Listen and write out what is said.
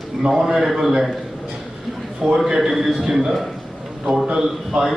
Non arable land 4 categories కింద total 5.